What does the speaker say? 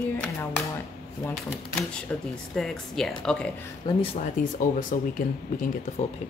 And I want one from each of these decks. Yeah, okay. Let me slide these over so we can get the full picture.